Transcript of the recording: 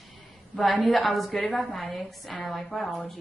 But I knew that I was good at mathematics and I liked biology.